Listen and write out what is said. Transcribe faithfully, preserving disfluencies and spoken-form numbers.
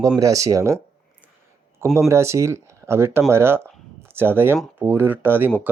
കുംഭം രാശിയാണ്. കുംഭം രാശിയിൽ അവിട്ടമര, ചതയം, പൂരുരുട്ടാതി മുക്കാൽ.